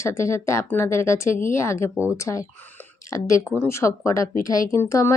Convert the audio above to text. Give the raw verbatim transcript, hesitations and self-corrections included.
সাথে সাথে আপনাদের কাছে গিয়ে আগে পৌঁছায়। আর দেখুন, সব কটা পিঠাই কিন্তু আমার।